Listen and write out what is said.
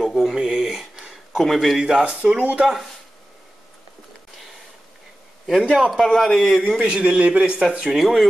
Come verità assoluta. E andiamo a parlare invece delle prestazioni. Come vi